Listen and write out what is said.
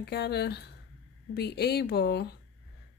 I gotta be able.